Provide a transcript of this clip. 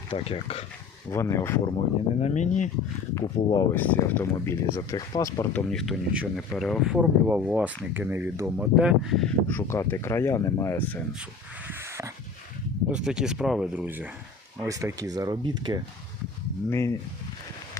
Так як вони оформлені не на мені, купувались ці автомобілі за техпаспортом, ніхто нічого не переоформлював, власники невідомо де, шукати края немає сенсу. Ось такі справи, друзі. Ось такі заробітки. Не,